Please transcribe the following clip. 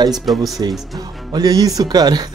Isso pra vocês. Olha isso, cara.